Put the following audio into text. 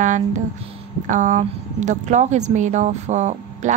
And the clock is made of